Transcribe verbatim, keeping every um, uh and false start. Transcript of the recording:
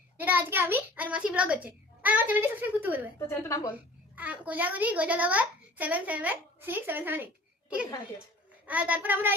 যেটা আজকে আমি আর মাসি ব্লগ হচ্ছে। আর আমার চ্যানেলটি সাবস্ক্রাইব করতে বলবে। তো চ্যানেলটার নাম বল। Kojagari গজলবার seven seven six seven seven eight, ঠিক আছে? হ্যাঁ, ঠিক আছে। আর তারপর আমরা।